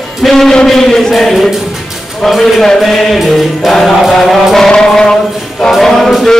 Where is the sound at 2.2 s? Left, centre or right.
Centre.